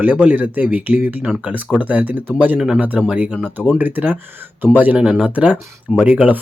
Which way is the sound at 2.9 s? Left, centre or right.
Right.